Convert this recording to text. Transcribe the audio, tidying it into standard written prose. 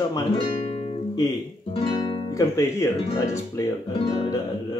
Minor, A. You can play here. I just play the